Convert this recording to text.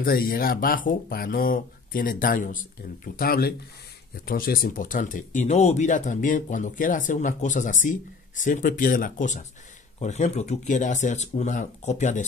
Antes de llegar abajo para no tener daños en tu tablet. Entonces es importante. Y no olvida también, cuando quieras hacer unas cosas así, siempre pierde las cosas. Por ejemplo, tú quieres hacer una copia de